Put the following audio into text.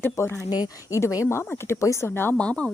போறான்னு. இதுவே மாமா கிட்ட போய் சொன்னா மாமா.